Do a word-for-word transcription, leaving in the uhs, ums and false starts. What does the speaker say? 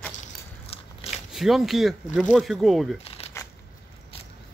Съемки «Любовь и голуби».